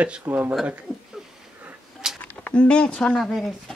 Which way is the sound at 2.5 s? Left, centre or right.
Left.